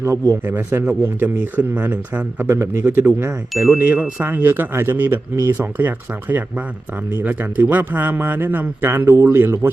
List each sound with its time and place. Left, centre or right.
0.0 s speech: right